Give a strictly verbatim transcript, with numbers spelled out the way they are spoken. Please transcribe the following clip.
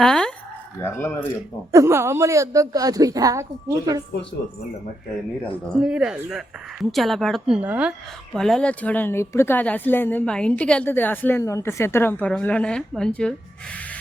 ఎర్ల మీద యుద్ధం. మామూలు యుద్ధం కాదు, యాక కూతురు. కోసి మళ్ళీ మట్టి నీరు వెళ్దా. నీరు వెళ్దా. మంచు అలా పడుతుందో పొలాల్లో చూడండి. ఇప్పుడు కాదు అసలేంది, మా ఇంటికి వెళ్తుంది అసలేంది ఉంటుంది సీతారాంపురంలోనే మంచు.